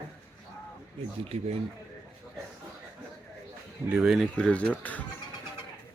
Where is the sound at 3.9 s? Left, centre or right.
Centre.